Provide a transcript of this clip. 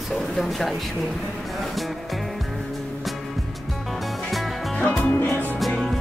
So, don't judge me.